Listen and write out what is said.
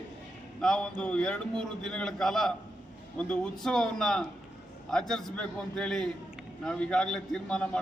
ನಾವೊಂದು 2-3 ದಿನಗಳ ಕಾಲ ಒಂದು ಉತ್ಸವವನ್ನು ಆಚರಿಸಬೇಕು ಅಂತೇಳಿ ನಾವು ಈಗಾಗಲೇ ತೀರ್ಮಾನ.